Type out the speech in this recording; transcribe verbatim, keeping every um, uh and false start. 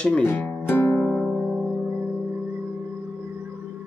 Mi.